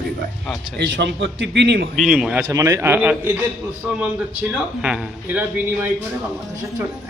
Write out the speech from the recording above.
হয়। এই সম্পত্তি বিনিময়। বিনিময়, আচ্ছা, মানে এদের মুসলমানদের ছিল, হ্যাঁ হ্যাঁ এরা বিনিময় করে বাংলাদেশে চলে যায়।